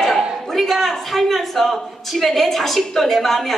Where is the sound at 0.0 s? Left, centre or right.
Centre.